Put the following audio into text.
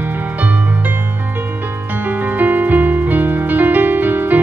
(no speech)